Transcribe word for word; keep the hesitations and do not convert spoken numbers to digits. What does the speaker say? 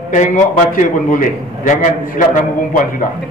Tengok baca pun boleh. Jangan silap nama perempuan sudah.